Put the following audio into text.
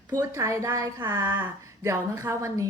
พูดไทยได้ค่ะ เดี๋ยวนะคะวันนี้